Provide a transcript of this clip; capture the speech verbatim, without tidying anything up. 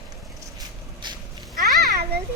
Ah,